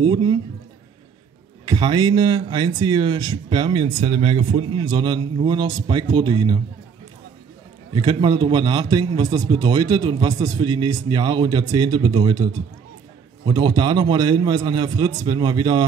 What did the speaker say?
Boden keine einzige Spermienzelle mehr gefunden, sondern nur noch Spike-Proteine. Ihr könnt mal darüber nachdenken, was das bedeutet und was das für die nächsten Jahre und Jahrzehnte bedeutet. Und auch da nochmal der Hinweis an Herr Fritz, wenn mal wieder